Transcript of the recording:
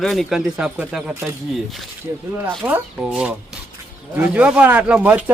નિકંતી સાફ કરતા કરતા જઈએ. પેલો લાકડો. ઓહો, જોજો પણ આટલો મસ્ત.